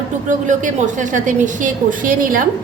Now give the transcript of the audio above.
টুকরোগুলোকে মশলার সাথে মিশিয়ে কষিয়ে নিলাম।